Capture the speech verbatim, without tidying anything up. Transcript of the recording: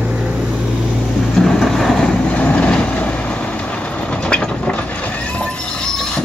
(no speech)